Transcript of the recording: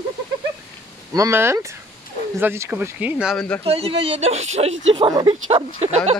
Moment. Zlatíčko, počkej, na chvilku. To jediné jedno, co ti pane. Na.